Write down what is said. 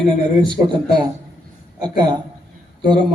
ನೆರವೇರಿಸಿಕೊಟ್ಟಂತ ಅಕ್ಕ ಗೌರಮ್ಮ.